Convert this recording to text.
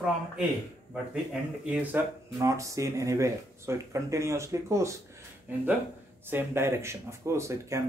From A, but the end is not seen anywhere. So it continuously goes in the same direction. Of course, it can